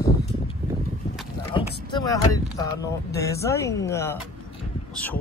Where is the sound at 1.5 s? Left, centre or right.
Centre.